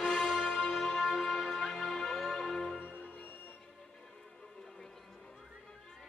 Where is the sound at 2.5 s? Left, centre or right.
Centre.